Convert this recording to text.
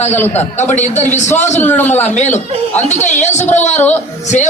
రాగలుగుతారు. కాబట్టి ఇద్దరు విశ్వాసులు ఉండడం వల్ల మేలు. అందుకే యేసు వారు సేవ.